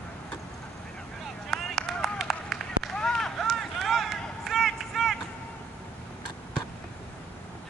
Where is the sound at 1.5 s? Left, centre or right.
Centre.